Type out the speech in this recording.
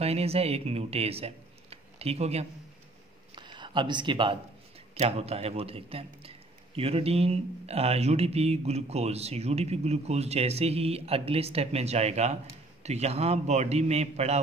Kinase है, एक म्यूटेज है। ठीक हो गया। अब इसके बाद क्या होता है वो देखते हैं। Uridine UDP glucose जैसे ही अगले स्टेप में जाएगा तो यहाँ बॉडी में पड़ा।